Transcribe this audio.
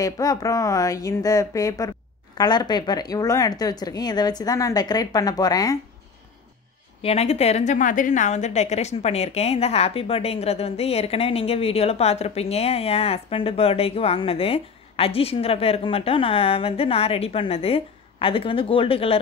Tape, அப்புறம் இந்த paper, colour paper இவ்வளோ எடுத்து வச்சுருக்கேன். இதை வச்சு தான் நான் டெக்கரேட் பண்ண போகிறேன். எனக்கு தெரிஞ்ச மாதிரி நான் வந்து டெக்கரேஷன் பண்ணியிருக்கேன். இந்த ஹாப்பி பர்த்டேங்கிறது வந்து ஏற்கனவே நீங்கள் வீடியோவில் பார்த்துருப்பீங்க. என் ஹஸ்பண்டு பர்த்டேக்கு வாங்கினது. அஜீஷ்ங்கிற பேருக்கு மட்டும் நான் ரெடி பண்ணது. அதுக்கு வந்து கோல்டு கலர்.